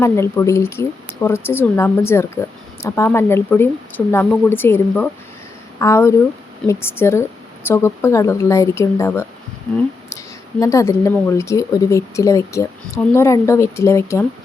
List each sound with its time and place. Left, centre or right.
0.0 s speech: centre